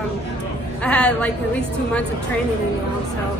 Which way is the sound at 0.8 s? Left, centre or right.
Centre.